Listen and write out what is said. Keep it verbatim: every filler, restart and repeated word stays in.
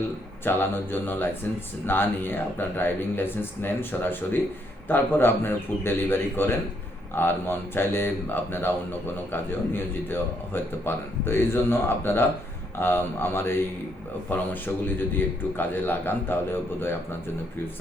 চালানোর জন্য লাইসেন্স না নিয়ে আপনার ড্রাইভিং লাইসেন্স নেন সরাসরি, তারপর আপনার ফুড ডেলিভারি করেন। আর মন চাইলে আপনারা অন্য কোনো কাজেও নিয়োজিত হতে পারেন। তো এই জন্য আপনারা আমার এই পরামর্শগুলি যদি একটু কাজে লাগান, তাহলে বোধহয় আপনার জন্য ফিউচার।